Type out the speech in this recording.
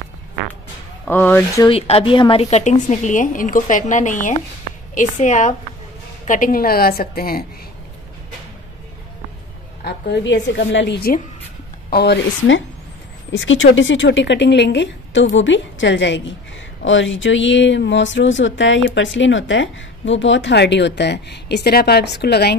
और जो अभी हमारी कटिंग्स निकली है इनको फेंकना नहीं है, इससे आप कटिंग लगा सकते हैं। आप कोई भी ऐसे गमला लीजिए और इसमें इसकी छोटी सी छोटी कटिंग लेंगे तो वो भी चल जाएगी। और जो ये मॉस रोज होता है, ये पर्सलिन होता है, वो बहुत हार्डी होता है। इस तरह आप इसको लगाएंगे।